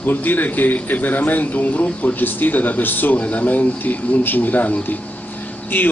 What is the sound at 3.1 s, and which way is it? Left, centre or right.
Speech, left.